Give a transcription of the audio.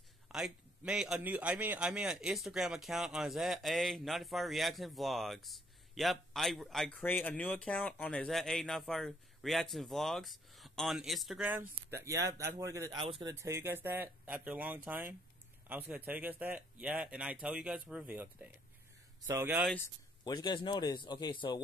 I made an Instagram account on ZA95 Reaction Vlogs. Yep, I create a new account on ZA95 Reaction Vlogs on Instagram. That's what I was gonna tell you guys that after a long time. I was gonna tell you guys that. Yeah, and I tell you guys reveal today. So guys, what you guys notice? Okay, so.